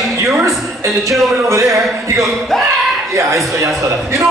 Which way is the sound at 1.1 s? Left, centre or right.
Right.